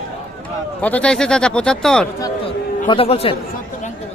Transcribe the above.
কত চাইছে চাচা? 75। কত বলছেন?